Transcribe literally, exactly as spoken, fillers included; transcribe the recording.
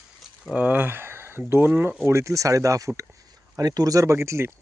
अ, दोन ओळीतील साडेदहा फूट. आणि तूर जर बघितली.